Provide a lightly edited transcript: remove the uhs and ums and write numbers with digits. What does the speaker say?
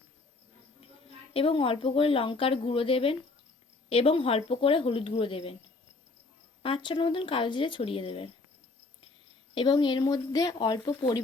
এবং অল্প করে লঙ্কার গুঁড়ো দেবেন এবং অল্প করে হলুদ গুঁড়ো দেবেন। 5-6 মতন কালো জিরে ছড়িয়ে দেবেন এবং এর মধ্যে অল্প।